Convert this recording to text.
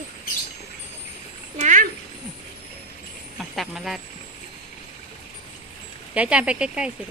น้ำ อ่ะตักมาราด ย้ายจานไปใกล้ๆสิ.